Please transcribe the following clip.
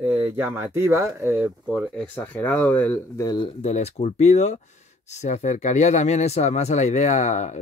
llamativa por exagerado del esculpido. Se acercaría también eso más a la idea.